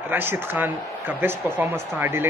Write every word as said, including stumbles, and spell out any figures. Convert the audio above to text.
राशिद खान का best performance था Adelaide.